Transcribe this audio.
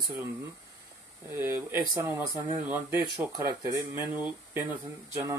Sezonunun efsane olmasına neden olan Deathstroke karakteri Manuel Bennett'in.